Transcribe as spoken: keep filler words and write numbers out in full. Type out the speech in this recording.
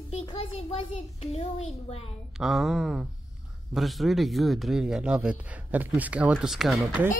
Because it wasn't gluing well. Ah, but it's really good, really. I love it. Let me. Sc- I want to scan. Okay.